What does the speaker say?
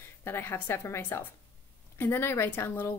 that I have set for myself. And then I write down little